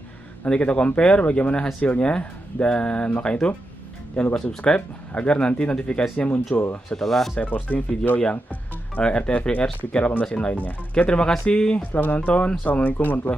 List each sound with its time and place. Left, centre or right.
0.5 s speech: left
6.1 s speech: left
7.0 s speech: centre
7.7 s speech: left
8.9 s speech: left
11.9 s speech: left